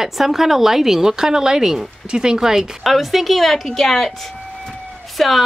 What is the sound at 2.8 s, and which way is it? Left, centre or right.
A woman's voice, centre.